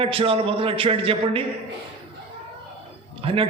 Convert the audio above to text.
అక్షరాలు మొదటి అక్షరం ఏంటి చెప్పండి? అన్ని.